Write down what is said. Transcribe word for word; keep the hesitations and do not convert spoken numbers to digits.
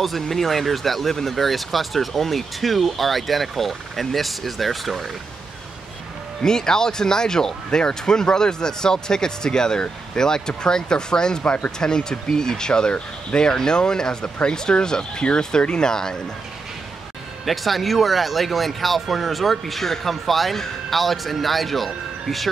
Minilanders that live in the various clusters, only two are identical, and this is their story. Meet Alex and Nigel. They are twin brothers that sell tickets together. They like to prank their friends by pretending to be each other. They are known as the Pranksters of Pier thirty-nine. Next time you are at Legoland California Resort, be sure to come find Alex and Nigel. Be sure